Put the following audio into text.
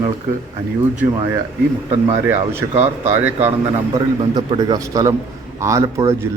നിങ്ങൾക്ക് അനുയോജ്യമായ ഈ മുട്ടന്മാരെ ആവശ്യക്കാർ താഴെ കാണുന്ന നമ്പറിൽ ബന്ധപ്പെടുക. സ്ഥലം ആലപ്പുഴ ജില്ല.